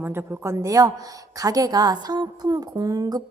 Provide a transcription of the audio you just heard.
먼저 볼 건데요. 가계가 상품 공급